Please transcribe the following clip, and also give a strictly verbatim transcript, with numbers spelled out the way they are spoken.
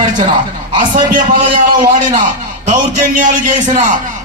అసభ్య పదజాలం వాడిన, దౌర్జన్యాలు చేసిన.